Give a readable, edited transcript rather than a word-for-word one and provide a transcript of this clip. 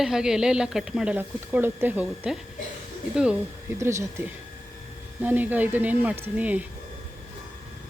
ಹಾಗೆ ಎಲೆ ಎಲ್ಲ ಕಟ್ ಮಾಡಲ್ಲ, ಕುತ್ಕೊಳ್ಳುತ್ತೆ, ಹೋಗುತ್ತೆ. ಇದು ಇದ್ರ ಜಾತಿ. ನಾನೀಗ ಇದನ್ನೇನು ಮಾಡ್ತೀನಿ.